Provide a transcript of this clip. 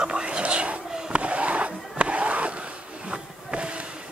Powiedzieć.